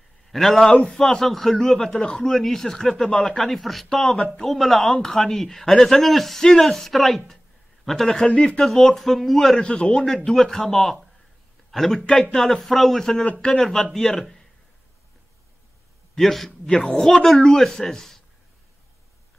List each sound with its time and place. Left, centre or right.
0.3 s speech: centre
8.3 s a man's voice: left
8.5 s speech: centre
9.6 s a man's voice: centre
10.0 s speech: centre
13.2 s a man's voice: left
13.5 s speech: centre
16.2 s speech: centre